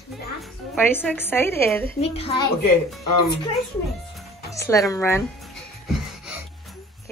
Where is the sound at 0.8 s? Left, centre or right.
Centre.